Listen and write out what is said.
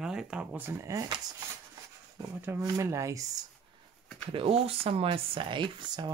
No, that wasn't it. What have I done with my lace? Put it all somewhere safe so